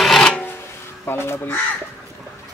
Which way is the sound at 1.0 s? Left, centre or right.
Left.